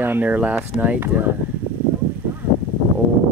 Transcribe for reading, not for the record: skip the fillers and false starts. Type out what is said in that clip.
Down there last night. Old